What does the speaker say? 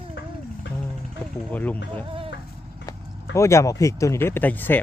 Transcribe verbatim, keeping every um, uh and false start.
เออกระปูว่าลุ่มพุ่นแหละ โอ้ยาหมอกพริกตัวนี้เด้เป็นตาแซ่บ.